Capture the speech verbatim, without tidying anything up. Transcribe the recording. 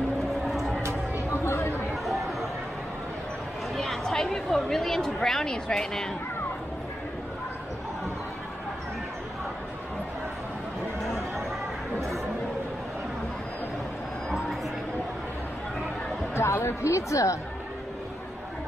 Yeah, Thai people are really into brownies right now. Dollar pizza.